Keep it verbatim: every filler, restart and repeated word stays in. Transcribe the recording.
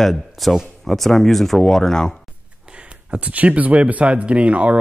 So that's what I'm using for water now. That's the cheapest way besides getting an R